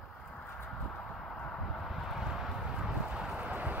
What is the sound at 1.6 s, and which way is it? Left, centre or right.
Vehicle, centre.